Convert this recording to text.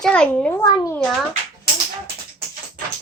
있는 거 아니냐?